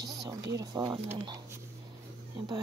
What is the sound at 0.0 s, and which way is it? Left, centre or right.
Speech, centre.